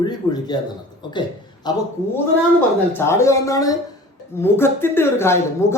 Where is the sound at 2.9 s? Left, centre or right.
Centre.